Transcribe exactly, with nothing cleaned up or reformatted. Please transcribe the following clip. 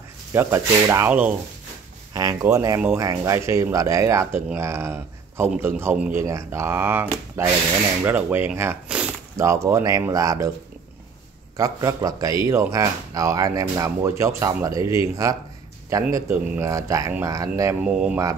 Rất là chu đáo luôn. Hàng của anh em mua hàng livestream là để ra từng thùng từng thùng vậy nè. Đó, đây là những anh em rất là quen ha. Đồ của anh em là được cất rất là kỹ luôn ha. Đồ anh em nào mua chốt xong là để riêng hết, tránh cái tình trạng mà anh em mua mà.